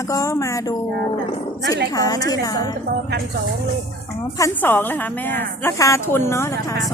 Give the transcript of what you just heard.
ก็มาดู สินค้าที่ร้าน สองตะกอ1,200ลูก อ๋อ1,200เลยค่ะแม่ ราคาทุนเนาะราคา